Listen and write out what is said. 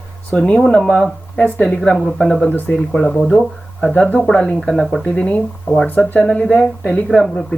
So ನೀವು ನಮ್ಮ Telegram ಗ್ರೂಪನ್ನು ಬಂದು ಸೇರಿಕೊಳ್ಳಬಹುದು. ಅದರದ್ದು ಕೂಡ ಲಿಂಕನ್ನು ಕೊಟ್ಟಿದ್ದೀನಿ. ವಾಟ್ಸಪ್ ಚಾನಲ್ ಇದೆ, ಟೆಲಿಗ್ರಾಮ್ ಗ್ರೂಪ್.